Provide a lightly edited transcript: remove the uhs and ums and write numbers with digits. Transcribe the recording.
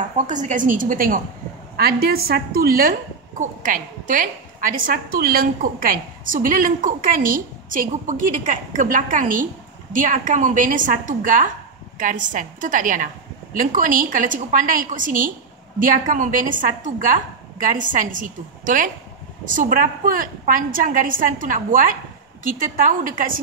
Fokus dekat sini, cuba tengok. Ada satu lengkukan. Betul kan? Ada satu lengkukan. So, bila lengkukan ni, cikgu pergi dekat ke belakang ni, dia akan membina satu garisan. Betul tak, Diana? Lengkuk ni, kalau cikgu pandang ikut sini, dia akan membina satu garisan di situ. Betul kan? So, berapa panjang garisan tu nak buat? Kita tahu dekat sini.